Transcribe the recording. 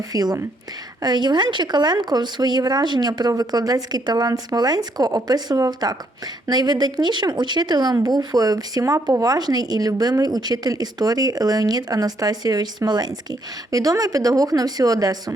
Філом. Євген Чикаленко свої враження про викладацький талант Смоленського описував так. Найвидатнішим учителем був всіма поважний і любимий учитель історії Леонід Анастасійович Смоленський, відомий педагог на всю Одесу.